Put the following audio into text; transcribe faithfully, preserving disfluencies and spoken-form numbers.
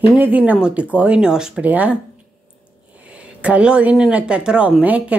Είναι δυναμωτικό, είναι όσπρια. Καλό είναι να τα τρώμε και